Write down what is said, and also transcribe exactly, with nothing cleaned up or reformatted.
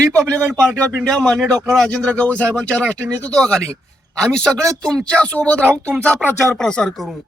Republican party of India, मान्य doctor Rajendra Gavai साहेबांच्या राष्ट्रीय नेतृत्वाखाली आम्ही सगळे तुमच्या सोबत राहून तुमचा प्रचार प्रसार करू.